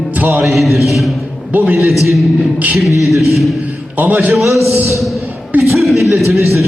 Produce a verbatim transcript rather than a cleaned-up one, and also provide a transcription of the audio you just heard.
Tarihidir. Bu milletin kimliğidir. Amacımız bütün milletimizdir.